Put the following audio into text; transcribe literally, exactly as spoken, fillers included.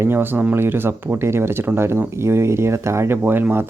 കഴിഞ്ഞ ദിവസം നമ്മൾ ഈ ഒരു സപ്പോർട്ട് ഏരിയ വരച്ചിട്ടുണ്ടായിരുന്നു. ഈ ഒരു ഏരിയയുടെ താഴെ പോയാൽ മാത്രം.